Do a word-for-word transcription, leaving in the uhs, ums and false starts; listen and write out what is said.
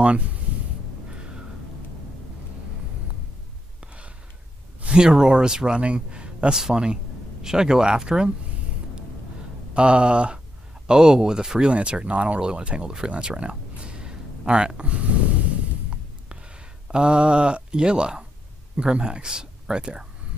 On. The Aurora's running. That's funny. Should I go after him? Uh, oh, the Freelancer. No, I don't really want to tangle the Freelancer right now. All right. Uh, Yela. Grimhex. Right there.